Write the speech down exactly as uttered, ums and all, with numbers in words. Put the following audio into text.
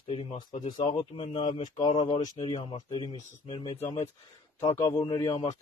Տեր իմ Աստված։ Ես աղոթում եմ նաև մեր կառավարիչների համար, Տեր իմ Հիսուս, մեր մեծամեծ թագավորների համար։